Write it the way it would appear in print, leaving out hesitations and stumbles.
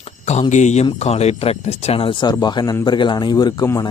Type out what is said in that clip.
காங்கேயம் காலை tractors channel சார்பாக நண்பர்கள் அனைவருக்கும் வணக்கம்.